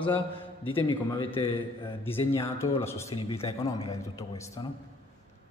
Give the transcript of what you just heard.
Ditemi come avete disegnato la sostenibilità economica di tutto questo, no?